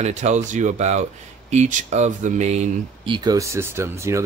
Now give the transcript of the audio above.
It tells you about each of the main ecosystems. You know,